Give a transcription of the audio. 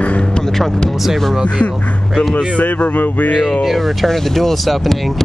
From the trunk of the LeSabre Mobile. The LeSabre Mobile. Ready to do a Return of the Duelist opening.